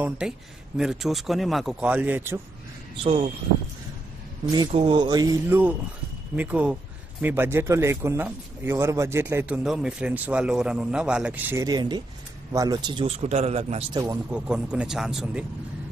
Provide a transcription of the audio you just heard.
ఉంటాయి. మీరు చూసుకొని మాకు కాల్ చేయొచ్చు. సో మీకు ఈ ఇల్లు మీకు మీ బడ్జెట్లో లేకున్నా ఎవరి బడ్జెట్లో అవుతుందో మీ ఫ్రెండ్స్ వాళ్ళు ఎవరైనా ఉన్నా వాళ్ళకి షేర్ చేయండి. వాళ్ళు వచ్చి చూసుకుంటారు, వాళ్ళకి నచ్చితే కొనుక్కునే ఛాన్స్ ఉంది.